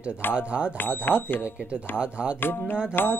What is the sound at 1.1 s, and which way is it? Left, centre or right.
Music, left.